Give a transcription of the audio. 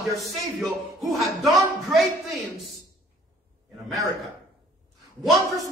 Their Savior who had done great things in America. Wondrous.